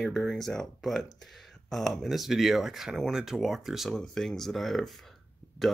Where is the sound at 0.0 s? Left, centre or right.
Centre.